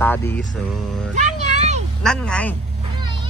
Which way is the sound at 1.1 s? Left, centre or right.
Centre.